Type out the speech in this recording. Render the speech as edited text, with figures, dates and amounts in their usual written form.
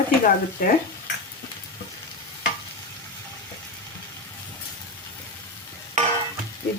ಆಗುತ್ತೆ. ಇದು.